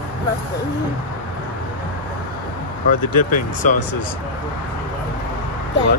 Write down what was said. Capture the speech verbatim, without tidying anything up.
Mostly. Are the dipping sauces? Good.